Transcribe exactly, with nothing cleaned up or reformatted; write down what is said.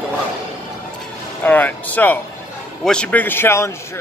All right, so what's your biggest challenge?